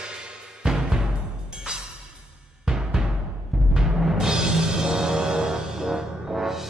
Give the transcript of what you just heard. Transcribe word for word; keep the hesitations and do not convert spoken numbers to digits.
(no speech)